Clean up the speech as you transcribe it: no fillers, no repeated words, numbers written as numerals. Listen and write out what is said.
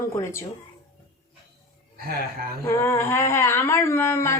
করেছো। হ্যাঁ হ্যাঁ। হ্যাঁ হ্যাঁ হ্যাঁ, আমার।